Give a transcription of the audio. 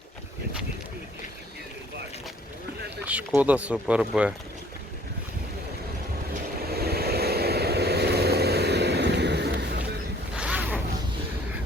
Шкода Суперб.